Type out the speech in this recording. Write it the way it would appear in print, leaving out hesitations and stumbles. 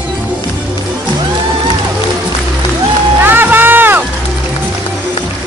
Bravo!